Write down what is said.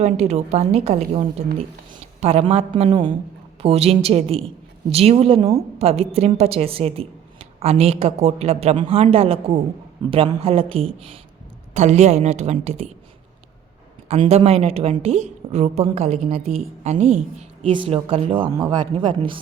రూపాన్ని కలిగి ఉంటుంది. పరమాత్మను పూజించేది, జీవులను పవిత్రింపచేసేది, అనేక కోట్ల బ్రహ్మాండాలకు బ్రహ్మలకి తల్లి అయినటువంటిది, అందమైనటువంటి రూపం కలిగినది అని ఈ శ్లోకంలో అమ్మవారిని వర్ణిస్తారు.